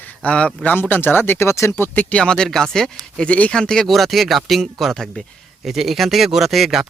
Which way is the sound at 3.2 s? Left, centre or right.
Left.